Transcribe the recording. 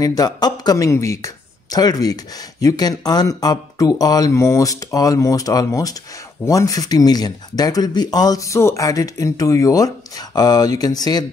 In the upcoming week, third week, you can earn up to almost 150 million. That will be also added into your you can say.